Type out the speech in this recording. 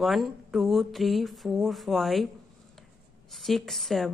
1 2 3 4 5 6 7।